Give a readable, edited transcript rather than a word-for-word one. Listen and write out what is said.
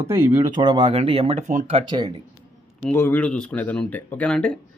ఈ video చూడబాగండి, ఎమ్మటి phone cut చేయండి, ఇంకొక వీడియో చూసుకునేదని ఉంటే. ఓకేనా అండి?